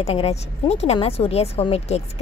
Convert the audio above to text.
தங்கராஜ். இன்றைக்கி நம்ம சூர்யாஸ் ஹோம்மேட் கேக்ஸ்க்கு.